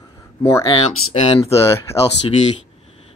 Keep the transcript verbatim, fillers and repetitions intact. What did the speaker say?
More amps and the L C D.